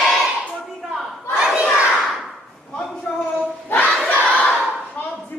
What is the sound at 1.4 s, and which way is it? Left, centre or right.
Crowd, centre.